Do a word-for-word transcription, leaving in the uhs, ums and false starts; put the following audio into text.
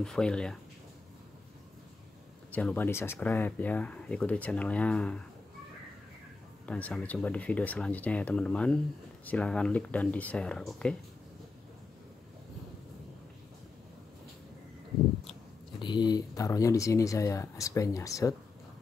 File ya. Jangan lupa di subscribe ya, ikuti channelnya. Dan sampai jumpa di video selanjutnya ya teman-teman. Silahkan like dan di share, oke? Jadi taruhnya di sini saya S P-nya set.